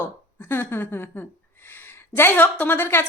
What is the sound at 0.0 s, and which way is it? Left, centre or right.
A woman's voice, left.